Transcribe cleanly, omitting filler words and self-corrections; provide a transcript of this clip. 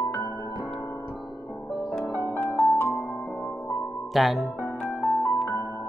10.